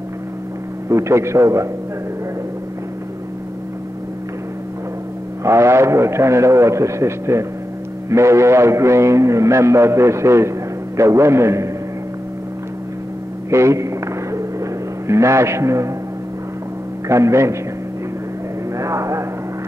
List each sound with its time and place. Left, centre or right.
0.8 s speech: right
5.4 s speech: right
13.5 s a sound: right
17.1 s speech: right
18.8 s vehicle: right